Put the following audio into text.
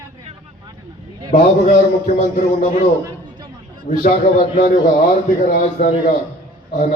బాబు గారు ముఖ్యమంత్రి ఉన్నప్పుడు విశాఖపట్నాన్ని ఒక ఆర్థిక రాజధానిగా.